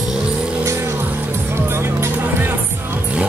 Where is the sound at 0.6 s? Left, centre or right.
Right.